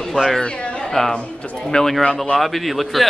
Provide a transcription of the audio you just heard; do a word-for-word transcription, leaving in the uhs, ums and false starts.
Player, um, just milling around the lobby. Do you look for Yeah.